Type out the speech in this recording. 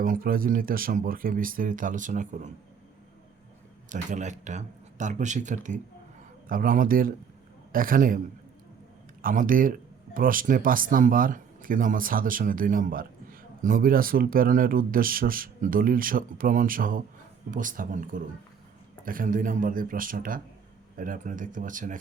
এবং প্রয়োজনীয়তা সম্পর্কে বিস্তারিত আলোচনা করুন। তা গেল একটা। তারপর শিক্ষার্থী, তারপর আমাদের এখানে আমাদের প্রশ্নে 5 নাম্বার, কিন্তু আমার সাজেশনে 2 নাম্বার। নবী রাসূল প্রেরণের উদ্দেশ্য দলিল প্রমাণসহ উপস্থাপন করুন। দেখেন 2 নাম্বার যে প্রশ্নটা, এটা আপনারা দেখতে পাচ্ছেন।